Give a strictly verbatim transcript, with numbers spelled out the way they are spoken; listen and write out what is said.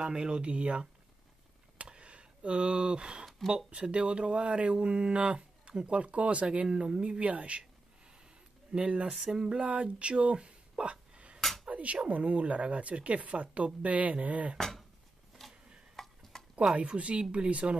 Melodia. Uh, boh, se devo trovare un, un qualcosa che non mi piace nell'assemblaggio, bah, ma diciamo nulla, ragazzi, perché è fatto bene, eh. Qua i fusibili sono